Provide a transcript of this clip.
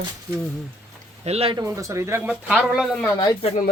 ಹ್ಞೂ ಹ್ಞೂ ಎಲ್ಲ ಐಟಮ್ ಉಂಟು ಸರ್. ಇದ್ರಾಗ ಮತ್ತೆ ಥಾರ್ ಒಳಗೆ ನಾನು ಐದು ಪ್ಯಾಟರ್ನ್.